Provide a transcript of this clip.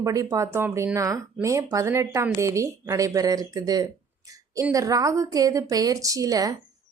படி பார்த்தோம் அப்படின்னா மே 18ஆம் தேதி நடைபெற இருக்குது. இந்த ராகு கேது பெயர்ச்சியில்.